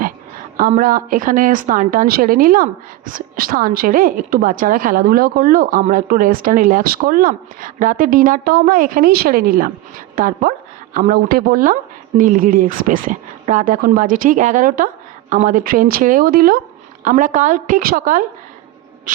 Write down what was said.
আমরা এখানে স্নান টান সেরে নিলাম। স্নান সেরে একটু বাচ্চারা খেলাধুলাও করলো, আমরা একটু rest and relax করলাম। রাতে ডিনারটাও আমরা এখানেই সেরে নিলাম। তারপর আমরা উঠে পড়লাম নীলগিরি এক্সপ্রেসে। রাত এখন বাজে ঠিক 11টা। আমাদের ট্রেন ছেড়েও দিল। আমরা কাল ঠিক সকাল।